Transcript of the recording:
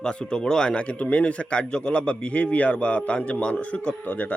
বা ছোটো বড় আয় না, কিন্তু মেইন হইছে কার্যকলাপ বা বিহেভিয়ার বা তার যে মানসিকত্ব যেটা।